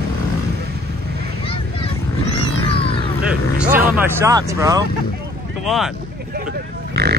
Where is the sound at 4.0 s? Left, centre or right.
Centre.